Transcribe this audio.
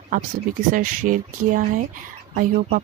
आप सभी के साथ शेयर किया है। I hope आप।